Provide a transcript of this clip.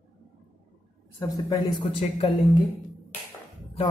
सबसे पहले इसको चेक कर लेंगे।